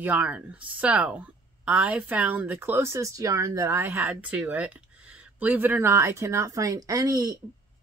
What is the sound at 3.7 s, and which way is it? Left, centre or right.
Speech, right.